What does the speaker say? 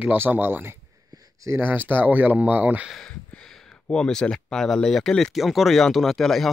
Samalla, niin siinähän sitä ohjelmaa on huomiselle päivälle. Ja kelitkin on korjaantuneet täällä ihan.